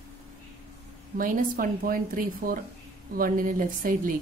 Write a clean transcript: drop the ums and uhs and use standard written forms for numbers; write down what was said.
-1.341-ന് left സൈഡിലേക്ക്.